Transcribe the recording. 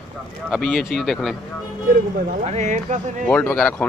अभी ये चीज़ देख लें, वोल्ट वगैरह खोल।